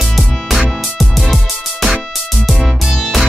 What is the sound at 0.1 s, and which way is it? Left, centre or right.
Music, centre.